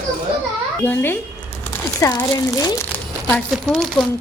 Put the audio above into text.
ఇదిగోండి సారీ అనేది పసుపు కుంకుమ.